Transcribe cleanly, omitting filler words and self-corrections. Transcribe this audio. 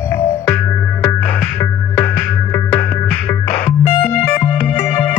(no speech)